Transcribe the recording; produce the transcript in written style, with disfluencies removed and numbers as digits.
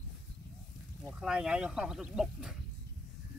មកខ្លាយថ្ងៃហោះទៅបុក។